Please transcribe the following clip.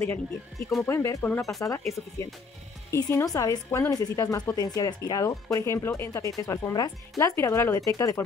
Ya limpié. Y como pueden ver, con una pasada es suficiente. Y si no sabes cuándo necesitas más potencia de aspirado, por ejemplo en tapetes o alfombras, la aspiradora lo detecta de forma